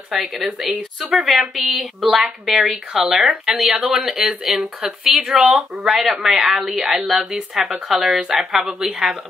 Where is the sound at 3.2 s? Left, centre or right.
Right.